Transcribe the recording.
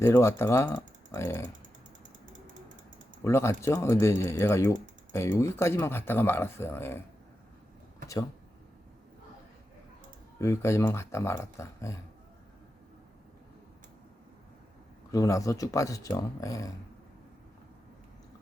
내려왔다가 예, 올라갔죠. 근데 이제 얘가 여기까지만 갔다가 말았어요. 예. 그쵸? 여기까지만 갔다 말았다. 예. 그러고 나서 쭉 빠졌죠. 예.